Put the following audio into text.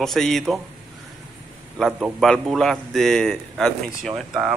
Sellito. Las dos válvulas de admisión están.